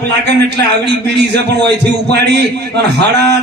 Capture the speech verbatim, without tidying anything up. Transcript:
લાગે ને એટલે આવડી બીડી છે પણ ઓયથી ઉપાડી અને હાડા.